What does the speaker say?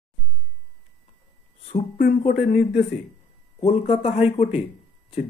supreme কোর্টের নির্দেশে কলকাতা হাইকোর্টে যে